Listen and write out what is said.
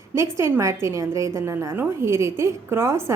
Next ಏನು ಮಾಡ್ತೀನಿ ಅಂದರೆ, ಇದನ್ನು ನಾನು ಈ ರೀತಿ ಕ್ರಾಸ್.